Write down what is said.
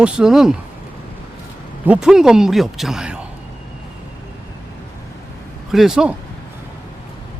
라오스는 높은 건물이 없잖아요. 그래서.